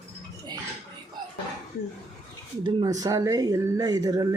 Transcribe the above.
ಇದು ಮಸಾಲೆ ಎಲ್ಲ ಇದರಲ್ಲೇ.